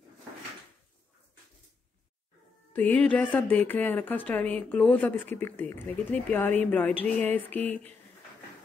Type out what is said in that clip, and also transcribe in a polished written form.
तो ये जो ड्रेस आप देख रहे हैं अंगरखा स्टाइल में, क्लोज आप इसकी पिक देख रहे हैं, कितनी प्यारी एम्ब्रॉयडरी है इसकी।